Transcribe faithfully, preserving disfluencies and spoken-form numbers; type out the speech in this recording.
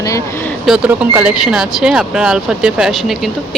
যত রকম কালেকশন আছে আপনারা আলফাতিয়া ফ্যাশনে কিন্তু।